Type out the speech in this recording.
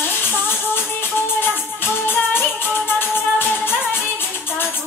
बागों में बोला बोला रे बोला मोरा बलमा रे दिल।